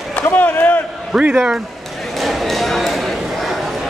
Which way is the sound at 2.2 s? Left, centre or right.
Centre.